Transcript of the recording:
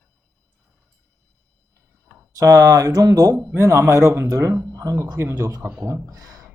자, 요 정도면 아마 여러분들 하는 거 크게 문제 없을 것 같고.